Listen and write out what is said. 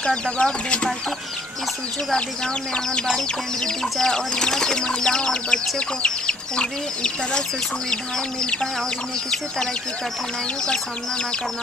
कर दबाव दें ताकि इस उजुगादी गांव में आंगनबाड़ी केंद्र दी जाए और यहाँ के महिलाओं और बच्चे को पूरी तरह से सुविधाएं मिल पाएँ और इन्हें किसी तरह की कठिनाइयों का सामना न करना।